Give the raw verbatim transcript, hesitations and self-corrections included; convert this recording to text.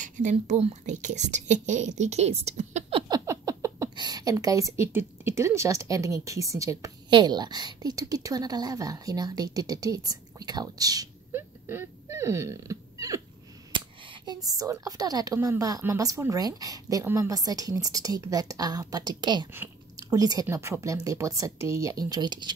And then boom, they kissed. They kissed. And guys, it did, it didn't just end in a kiss nje kuphela. They took it to another level, you know, they did the deeds. Quick couch. Mm-hmm. And soon after that, Umamba, Mamba's phone rang. Then Umamba said he needs to take that, uh, but again, Uliz had no problem. They both sat there, enjoyed each